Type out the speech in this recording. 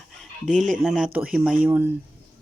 Dili na nato himayon.